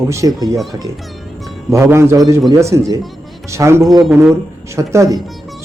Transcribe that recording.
অভিষেক হইয়া থাকে। ভগবান জগদীশ বলিয়াছেন যে স্বয়ম্ভুব মনুর সত্যাদি।